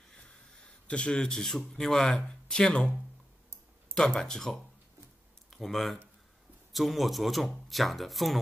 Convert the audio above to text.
这是指数。另外，天龙断板之后，我们周末着重讲的丰隆。